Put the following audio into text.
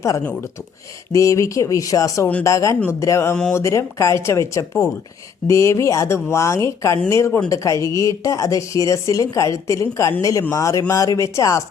പറഞ്ഞു കൊടുത്തു. ദേവിക്ക് വിശ്വാസം ഉണ്ടാകാൻ മോതിരം കാഴ്ചവെച്ചപ്പോൾ ദേവി അത് വാങ്ങി കണ്ണീർ കൊണ്ട് കഴുകിയിട്ട് അത് ശിരസിലും കഴുത്തിലും കണ്ണിലും മാറി മാറി വെച്ച്.